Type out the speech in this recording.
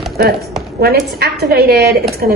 But when it's activated, it's gonna